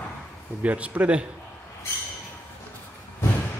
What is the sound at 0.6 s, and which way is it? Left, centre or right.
Speech, centre.